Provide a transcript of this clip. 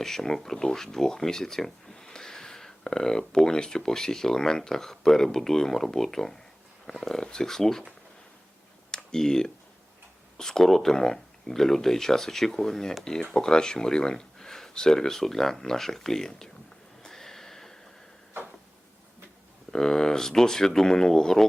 Що ми впродовж 2 місяців повністю по всіх елементах перебудуємо роботу цих служб і скоротимо для людей час очікування і покращимо рівень сервісу для наших клієнтів. З досвіду минулого року.